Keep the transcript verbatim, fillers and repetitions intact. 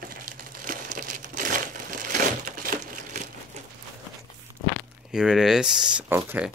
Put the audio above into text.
Here it is. Okay.